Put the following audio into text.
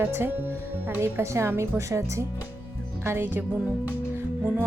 আছে, আর এই পাশে আমি বসে আছি, আর এই যে বুনু বুনু।